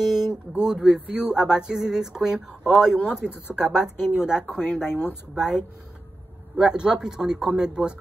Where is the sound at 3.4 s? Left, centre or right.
Left.